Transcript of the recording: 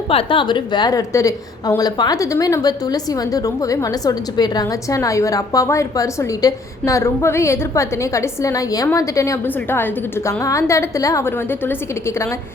பார்த்தா அவர் வேற ஒருத்தர். அவங்கள பார்த்ததுமே நம்ம துளசி வந்து ரொம்பவே மனசு உடைஞ்சு போயிடுறாங்க. ச்சே, நான் இவர் அப்பாவாக இருப்பார் சொல்லிட்டு நான் ரொம்பவே எதிர்பார்த்தேனே, கடைசியில் நான் ஏமாந்துட்டேனே அப்படின்னு சொல்லிட்டு அழுதுகிட்டு இருக்காங்க. அந்த இடத்துல அவர் வந்து துளசி கிட்ட கேட்குறாங்க,